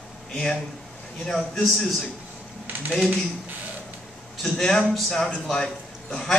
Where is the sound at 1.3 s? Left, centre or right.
Centre.